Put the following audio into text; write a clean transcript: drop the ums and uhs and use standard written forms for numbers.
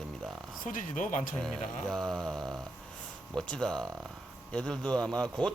됩니다. 소재지도 만천입니다. 야, 멋지다. 얘들도 아마 곧.